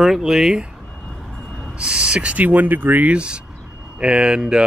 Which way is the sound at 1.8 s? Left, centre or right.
Centre.